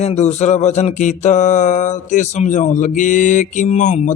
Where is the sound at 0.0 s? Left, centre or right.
Left.